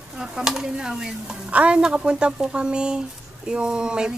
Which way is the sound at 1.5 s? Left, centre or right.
Right.